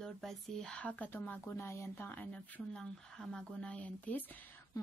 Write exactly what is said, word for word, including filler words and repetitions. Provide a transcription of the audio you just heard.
Lord basi ha kato magona yantang and frunlang ha magona yantis.